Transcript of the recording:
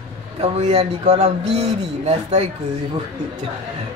Kama niko na mbili na sitaki kuzivunja.